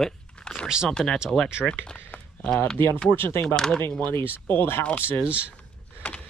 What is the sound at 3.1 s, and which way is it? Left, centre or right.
Speech, left.